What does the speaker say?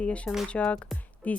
Yaşanacak.